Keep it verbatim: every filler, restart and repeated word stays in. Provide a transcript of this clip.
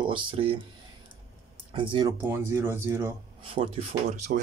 O three zero point zero zero four four. So we